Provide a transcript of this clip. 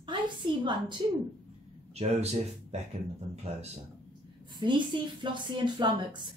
I've seen one too. Joseph beckoned them closer. Fleecy, Flossie and Flummox,